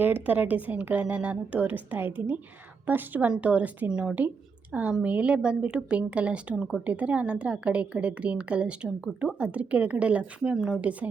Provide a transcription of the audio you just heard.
ಎರಡು ಥರ ಡಿಸೈನ್ಗಳನ್ನು ನಾನು ತೋರಿಸ್ತಾ ಇದ್ದೀನಿ. ಫಸ್ಟ್ ಒಂದು ತೋರಿಸ್ತೀನಿ ನೋಡಿ. ಮೇಲೆ ಬಂದುಬಿಟ್ಟು pink colour stone ಕೊಟ್ಟಿದ್ದಾರೆ. ಆನಂತರ ಆ ಕಡೆ ಈ ಕಡೆ green colour stone ಕೊಟ್ಟು ಅದ್ರ ಕೆಳಗಡೆ ಲಕ್ಷ್ಮಿ ಅಮ್ಮನವ್ರ ಡಿಸೈನ್.